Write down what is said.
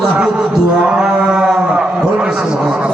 লাহুদ দুআ। বলেন সুবহানাল্লাহ।